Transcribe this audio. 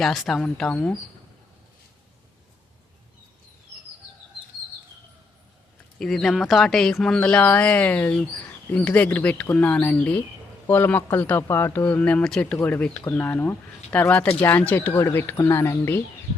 చేస్తూ ఉంటాము. ఇది నిమ్మ తోట వేయక ముందలా ఇంటి దగ్గర పెట్టుకున్నానండి. పూల మొక్కలతో పాటు నిమ్మ చెట్టు కూడా పెట్టుకున్నాను. తర్వాత జామ చెట్టు కూడా పెట్టుకున్నానండి.